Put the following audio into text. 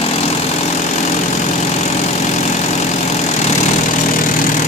(no speech)